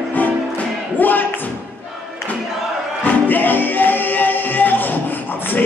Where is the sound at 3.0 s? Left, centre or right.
Left.